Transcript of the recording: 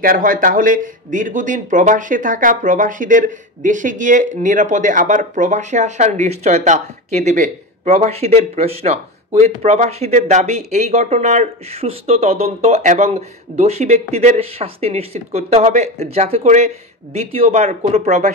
হয়, তাহলে দীর্ঘদিন প্রবাসে থাকা প্রবাসীদের দেশে গিয়ে নিরাপদে আবার প্রবাসে আসার নিশ্চয়তা কে দেবে? প্রবাসীদের প্রশ্ন। কুয়েত প্রবাসীদের দাবি, এই ঘটনার সুস্থ তদন্ত এবং দোষী ব্যক্তিদের শাস্তি নিশ্চিত করতে হবে, যাতে করে দ্বিতীয়বার কোনো প্রবাসী।